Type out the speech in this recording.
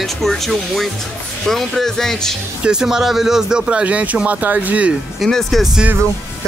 A gente curtiu muito. Foi um presente que esse maravilhoso deu pra gente, uma tarde inesquecível.